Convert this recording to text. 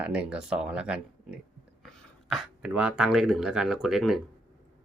1กับ2แล้วกันนี่ อ่ะเป็นว่าตั้งเลข1แล้วกันแล้วกดเลข1